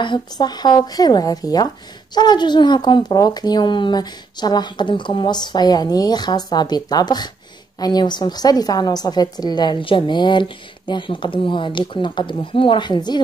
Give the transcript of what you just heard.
بصحة وبخير وعافية. ان شاء الله تجوزوا نهاركم مبروك. اليوم ان شاء الله نقدم لكم وصفة يعني خاصة بالطبخ، يعني وصفة مختلفة عن وصفات الجمال اللي راح نقدموها، اللي كنا نقدموهم، وراح نزيد.